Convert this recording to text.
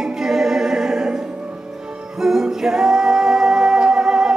Who can?